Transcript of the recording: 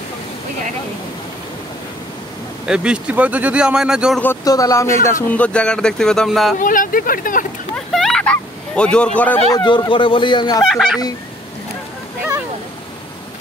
এই বৃষ্টি পড়তো যদি আমায় না জোর করতো তাহলে আমি এইটা সুন্দর জায়গাটা দেখতে পেতাম না। উপলব্ধি করতে পারতাম। ও জোর করে বলেই আমি আসতে পারি।